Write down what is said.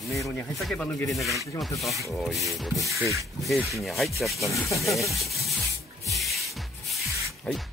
迷路に入ったけば抜けれなくなってしまってと。そういうことで、聖地に入っちゃったんですね。はい。